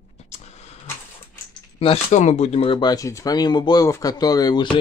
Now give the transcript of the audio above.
На что мы будем рыбачить? Помимо бойлов, которые уже